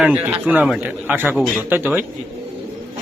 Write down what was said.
টুর্নামেন্টে আসা কবুতর, তাই তো ভাই?